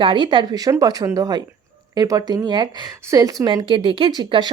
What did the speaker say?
গাড়ি তার ভীষণ পছন্দ হয়। এরপর তিনি এক সেলসম্যানকে ডেকে জিজ্ঞাসা।